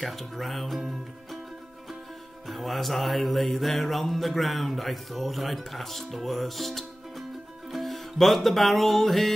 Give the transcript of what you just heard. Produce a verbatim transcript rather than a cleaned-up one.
Scattered round. Now as I lay there on the ground, I thought I'd passed the worst. But the barrel hit.